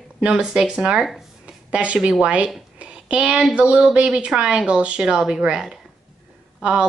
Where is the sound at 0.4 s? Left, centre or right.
Centre.